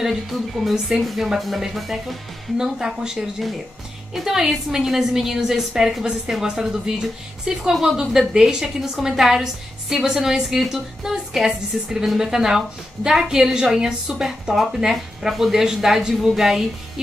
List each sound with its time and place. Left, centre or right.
0.0 s speech: centre
2.5 s a woman's voice: centre
14.5 s a woman's voice: centre